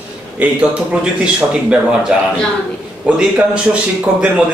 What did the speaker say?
এই তথ্য প্রযুক্তির সঠিক ব্যবহার জানা নেই। অধিকাংশ শিক্ষকদের মধ্যে।